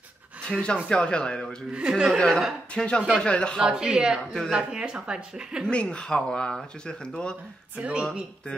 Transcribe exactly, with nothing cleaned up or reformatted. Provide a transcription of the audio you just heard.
天上掉下来的，我觉得天上掉下来的，天上掉下来的好运啊，对不对？老天爷赏饭吃。命好啊，就是很多很多锦鲤命。对。